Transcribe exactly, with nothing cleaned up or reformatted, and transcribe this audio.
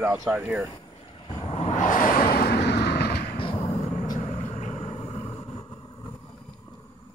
Outside here.